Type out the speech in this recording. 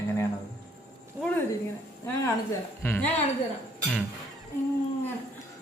എങ്ങനെയാണത്? ഇങ്ങോട്ട് വരൂ, ഇങ്ങനെ. ഞാൻ കാണിച്ചു തരാം, ഞാൻ കാണിച്ചു തരാം. ഇങ്ങനെ.